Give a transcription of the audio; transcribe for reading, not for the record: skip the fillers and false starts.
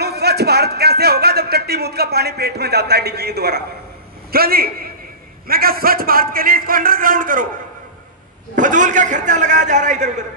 स्वच्छ भारत कैसे होगा जब टट्टी मूत का पानी पेट में जाता है डिग्गी द्वारा? क्यों जी? मैं क्या स्वच्छ भारत के लिए इसको अंडरग्राउंड करो, फजूल का खर्चा लगाया जा रहा है इधर उधर।